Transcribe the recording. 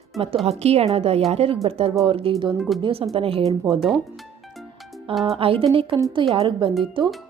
ಮತ್ತು ಅಕ್ಕಿ ಹಣದ ಯಾರ್ಯಾರಿಗೆ ಬರ್ತಾರೋ ಅವ್ರಿಗೆ ಇದೊಂದು ಗುಡ್ ನ್ಯೂಸ್ ಅಂತಲೇ ಹೇಳ್ಬೋದು. ಐದನೇ ಕಂತು ಯಾರಿಗೆ ಬಂದಿತ್ತು?